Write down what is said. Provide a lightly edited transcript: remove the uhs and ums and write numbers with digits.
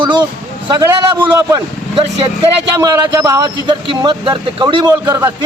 बोलू, सगळ्याला बोलू आपण. जर शेतकऱ्याच्या मालाच्या भावाची जर किंमत जर ते कवडी मोल करत असतील.